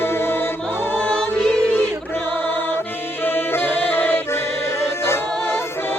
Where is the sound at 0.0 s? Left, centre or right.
Left.